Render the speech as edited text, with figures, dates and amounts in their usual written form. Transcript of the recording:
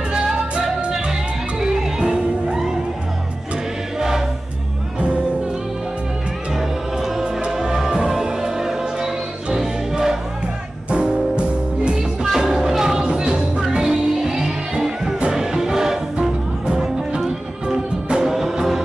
Love that name. Jesus. He's my closest friend.